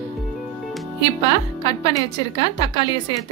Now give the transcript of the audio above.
இப்போ கட் பண்ணி வச்சுருக்க தக்காளியை சேர்த்து.